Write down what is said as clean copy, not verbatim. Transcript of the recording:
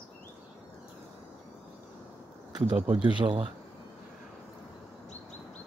Туда побежала.